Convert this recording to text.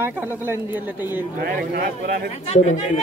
का लोग लाइन दिए लेते ये।